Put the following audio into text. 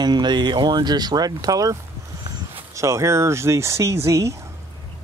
In the orangish red color. So here's the CZ.